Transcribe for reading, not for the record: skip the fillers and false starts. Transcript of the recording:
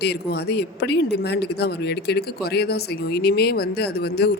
இருக்கும். அது எப்படியும் டிமாண்டுக்கு தான் வரும். எடுக்க எடுக்க குறைய தான் செய்யும். இனிமே வந்து அது வந்து.